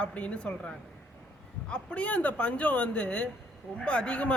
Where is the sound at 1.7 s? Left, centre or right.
Left.